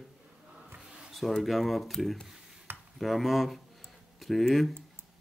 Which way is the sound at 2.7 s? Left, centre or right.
Right.